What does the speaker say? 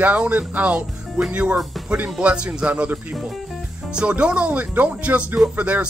Down and out when you are putting blessings on other people. So don't just do it for their